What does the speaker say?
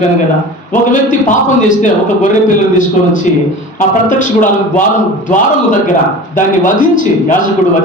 కదా, ఒక వ్యక్తి పాపం చేస్తే ఒక గొర్రె పిల్లని తీసుకొని వచ్చి ఆ ప్రత్యక్ష గుడారం ద్వారము దగ్గర దాన్ని వధించి, యాజకుడు.